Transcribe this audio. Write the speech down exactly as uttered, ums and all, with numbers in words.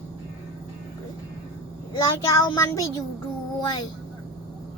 เราจะเอามันไปอยู่ด้วย